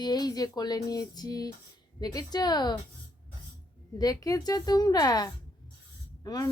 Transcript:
এই যে কোলে নিয়েছি, দেখেছো? দেখেছো তোমরা? আমার।